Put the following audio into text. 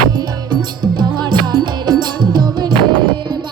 পরাণের বান্ধব রে।